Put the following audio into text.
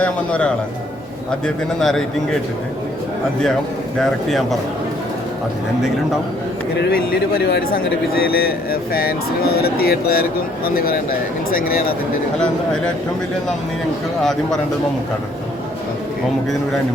ചെയ്യാൻ വന്ന ഒരാളാണ്. അദ്ദേഹത്തിന്റെ നരേറ്റിംഗ് കേട്ടിട്ട് അദ്ദേഹം ഡയറക്റ്റ് ചെയ്യാൻ പറഞ്ഞു. അതിലെന്തെങ്കിലും ഉണ്ടാവും. ഇങ്ങനെ ഒരു വലിയൊരു പരിപാടി സംഘടിപ്പിച്ചതിൽ ഫാൻസിനും അതുപോലെ തിയേറ്ററുകാർക്കും നന്ദി പറയണ്ടേ? മീൻസ് എങ്ങനെയാണ് അതിന്റെ ഒരു? അല്ല, അതിലേറ്റവും വലിയ നന്ദി ഞങ്ങൾക്ക് ആദ്യം പറയേണ്ടത് മമ്മൂക്കാടെ അടുത്താണ്. മമ്മൂക്ക് ഇതിനൊരു അനുമതി.